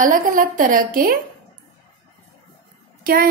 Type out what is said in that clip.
अलग अलग तरह के क्या।